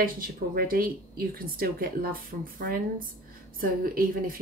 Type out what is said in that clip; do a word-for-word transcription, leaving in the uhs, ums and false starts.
Relationship already, you can still get love from friends. So even if